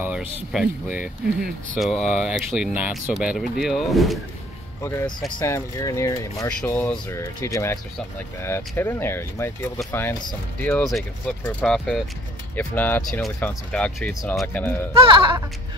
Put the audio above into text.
Practically. So actually not so bad of a deal. Well guys, next time you're near a Marshalls or TJ Maxx or something like that, head in there. You might be able to find some deals that you can flip for a profit. If not, you know, we found some dog treats and all that kind of.